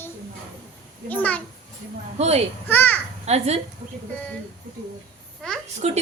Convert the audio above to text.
होय. अजून? स्कूटी.